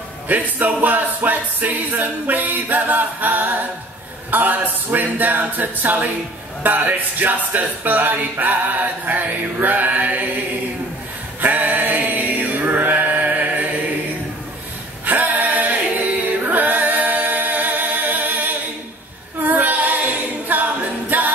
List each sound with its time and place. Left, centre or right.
0.3 s music: right
11.4 s a sound: right
15.0 s chant: right
19.4 s female singing: right
20.4 s a capella: right